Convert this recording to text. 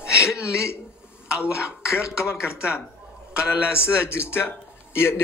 Xilli aad wax kaga qaban kartaan qalalaasada jirta iyo.